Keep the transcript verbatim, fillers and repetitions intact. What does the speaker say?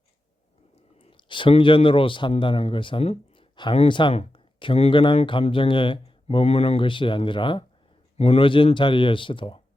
성전으로 산다는 것은 항상 경건한 감정에 머무는 것이 아니라 무너진 자리에서도.